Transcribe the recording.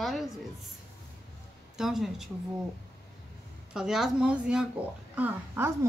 Várias vezes. Então, gente, eu vou fazer as mãozinhas agora. Ah, as